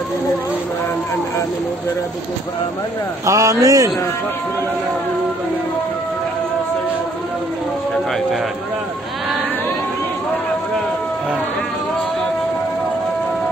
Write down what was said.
الإيمان أن آمنوا بربكم فآمنا. Amin. فاغفر لنا ذنوبنا وكفر عنا سيئاتنا وتوفنا. Tayari.